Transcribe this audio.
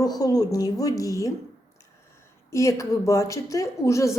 Прохолодній воді. І, як ви бачите, уже